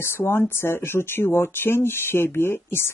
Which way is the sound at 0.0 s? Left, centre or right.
Left.